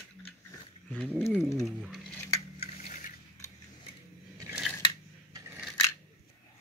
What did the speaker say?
Ooh.